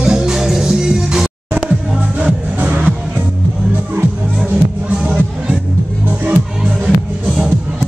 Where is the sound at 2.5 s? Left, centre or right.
Right.